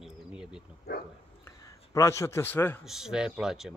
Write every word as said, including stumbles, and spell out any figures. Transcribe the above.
Ili nije bitno koliko je. Plaćate sve? Sve plaćamo.